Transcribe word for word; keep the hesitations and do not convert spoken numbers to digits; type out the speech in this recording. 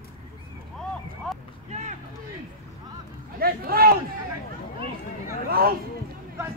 Jetzt raus! Raus!